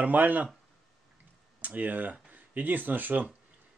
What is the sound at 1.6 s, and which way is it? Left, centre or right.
Speech, right.